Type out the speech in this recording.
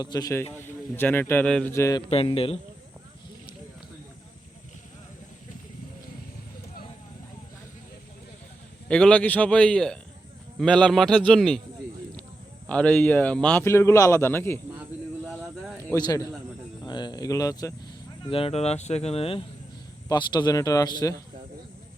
হচ্ছে সেই জেনারেটরের যে প্যান্ডেল। এগুলা কি সবাই মেলার মাঠের জন্যই? আর এই মাহফিলের গুলো আলাদা নাকি? ওই সাইডে এগুলো হচ্ছে জেনারেটর আসছে, এখানে 5টা জেনারেটর আসছে।